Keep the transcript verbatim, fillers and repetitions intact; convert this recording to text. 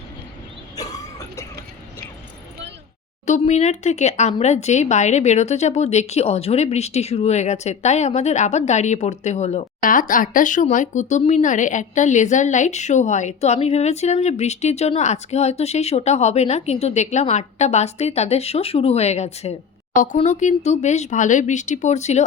কুতুব মিনার থেকে আমরা যেই বাইরে বেরোতে যাব, দেখি অঝোরে বৃষ্টি শুরু হয়ে গেছে, তাই আমাদের আবার দাঁড়িয়ে পড়তে হলো। রাত আটটার সময় কুতুব মিনারে একটা laser light show হয়। তো আমি ভেবেছিলাম যে বৃষ্টির জন্য আজকে হয়তো সেই শোটা হবে না, কিন্তু দেখলাম আটটা বাজতেই তাদের শো শুরু হয়ে গেছে। তখনও কিন্তু বেশ ভালোই বৃষ্টি পড়ছিল।